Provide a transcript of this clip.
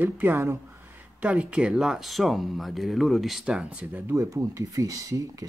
Del piano, tali che la somma delle loro distanze da due punti fissi, che